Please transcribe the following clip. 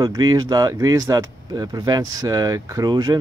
Grease that prevents corrosion.